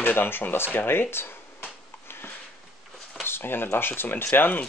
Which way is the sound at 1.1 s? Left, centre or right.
Left.